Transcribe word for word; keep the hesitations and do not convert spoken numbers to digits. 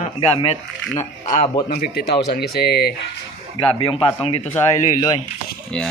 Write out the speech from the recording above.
Gamit na abot ng fifty thousand kasi grabe yung patong dito sa Iloilo eh. Yeah.